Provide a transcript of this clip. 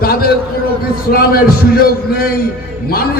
তাদের কোনো বিশ্রামের সুযোগ নেই। মানুষ।